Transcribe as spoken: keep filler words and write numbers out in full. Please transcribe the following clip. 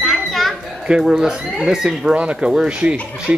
Okay, we're missing Veronica. Where is she? Is she